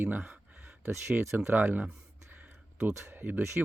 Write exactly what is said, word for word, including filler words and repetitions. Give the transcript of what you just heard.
Та ще й центральна. Тут і дощі.